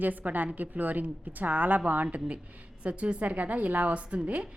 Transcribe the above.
చేసుకోవడానికి ఫ్లోరింగ్కి చాలా బాగుంటుంది. సో చూసారు కదా, ఇలా వస్తుంది.